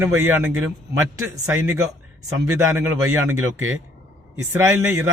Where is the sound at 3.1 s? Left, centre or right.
Right.